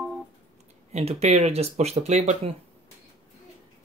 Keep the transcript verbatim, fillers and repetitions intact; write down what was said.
And to pair it, just push the play button.